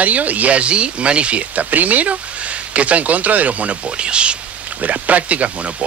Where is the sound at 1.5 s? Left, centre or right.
Right.